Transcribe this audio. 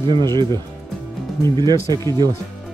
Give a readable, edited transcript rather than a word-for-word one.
Для ножей, да. Мебеля всякие делать.